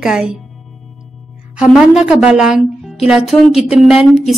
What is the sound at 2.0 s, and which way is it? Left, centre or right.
A woman's voice, right.